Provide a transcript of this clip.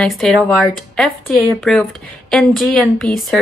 State-of-art, FDA approved and GMP.